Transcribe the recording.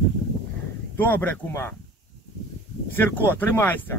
Добре, кума. Сірко, тримайся.